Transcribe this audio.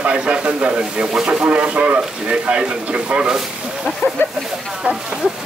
白虾真的很甜，我就不啰嗦了，一个开2000块了。